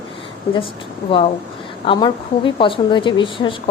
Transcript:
Just wow, আমার খুবই পছন্দ হয়েছে, বিশ্বাস।